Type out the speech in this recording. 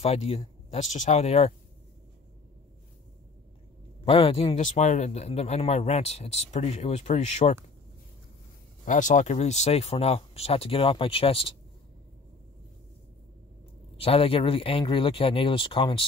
Idea. That's just how they are. Well, I think this might end of my rant. It was pretty short. That's all I could really say for now. Just had to get it off my chest. So I get really angry looking at natalist comments.